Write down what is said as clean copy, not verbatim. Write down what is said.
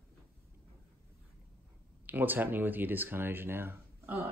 What's happening with your dyskinesia now? Oh,